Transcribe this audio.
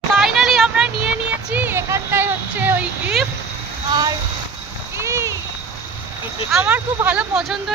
Finally আমরা নিয়ে নিয়েছি, এখানটায় হচ্ছে ওই গিফট। আর কি আমার খুব ভালো পছন্দ।